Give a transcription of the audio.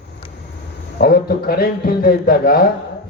ಅವತ್ತು ಕರೆಂಟ್ ಇಲ್ಲದೆ ಇದ್ದಾಗ.